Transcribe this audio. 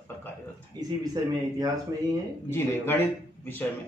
पर कार्यरत हूँ। इसी विषय में, इतिहास में ही है? जी नहीं, गणित विषय में।